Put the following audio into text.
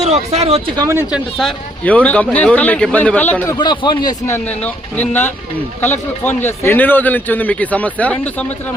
ఒకసారి వచ్చి గమనించండి సార్. ఎవరు మీకు ఇబ్బంది కలెక్టర్ కూడా ఫోన్ చేసినాను నేను నిన్న. కలెక్టర్ ఫోన్ చేస్తే ఎన్ని రోజుల నుంచి ఉంది మీకు ఈ సమస్య? 2 సంవత్సరం.